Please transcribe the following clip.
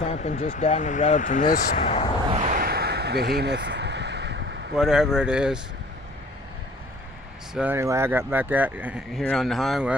Camping just down the road from this behemoth, whatever it is. So anyway, I got back out here on the highway.